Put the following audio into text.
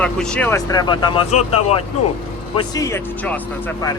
Кучилась, треба там азот давати. Ну, посіять вчасно, це перше.